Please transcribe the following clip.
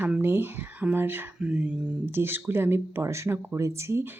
সামনে আমার যে স্কুলে আমি পড়াশোনা করেছি।